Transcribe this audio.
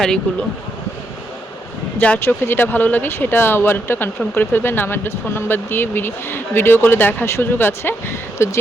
শাড়িগুলো। যার চোখে যেটা ভালো লাগে সেটা অর্ডারটা কনফার্ম করে ফেলবেন। নাম, address, phone number দিয়ে ভিডিও কলে দেখার সুযোগ আছে। তো।